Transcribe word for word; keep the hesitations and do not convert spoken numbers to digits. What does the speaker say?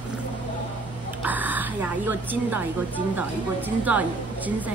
아, 야, 이거 찐다, 이거 찐다, 이거 진짜 진생.